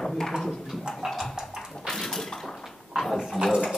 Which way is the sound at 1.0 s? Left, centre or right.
Centre.